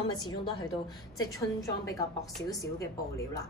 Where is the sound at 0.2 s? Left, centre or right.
Centre.